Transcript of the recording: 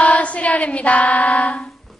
시리얼입니다.